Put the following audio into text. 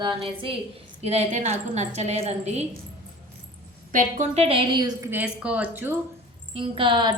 అనేసి ఇదైతే నాకు నచ్చలేదండి. పెట్టుకుంటే డైలీ యూజ్కి వేసుకోవచ్చు. ఇంకా.